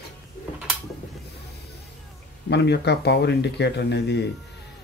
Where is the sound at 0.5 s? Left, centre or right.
Centre.